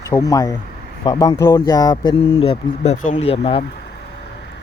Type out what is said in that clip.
ชมใหม่ฝาบังโคลนจะเป็นแบบทรงเหลี่ยมนะครับ